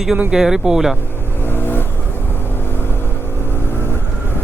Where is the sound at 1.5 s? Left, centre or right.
Left.